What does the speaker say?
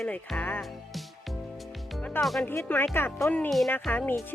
เลยค่ะ มาต่อกันที่ไม้กาบต้นนี้นะคะ มี